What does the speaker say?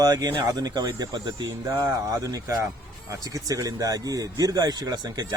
ಹಾಗೇನೆ ಆಧುನಿಕ ವೈದ್ಯ ಪದ್ಧತಿಯಿಂದ, ಆಧುನಿಕ ಚಿಕಿತ್ಸೆಗಳಿಂದಾಗಿ ದೀರ್ಘಾಯುಷ್ಯಗಳ ಸಂಖ್ಯೆ.